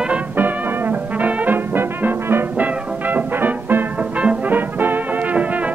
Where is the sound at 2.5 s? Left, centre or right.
Right.